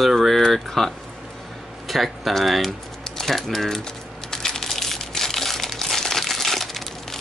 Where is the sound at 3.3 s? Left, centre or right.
Centre.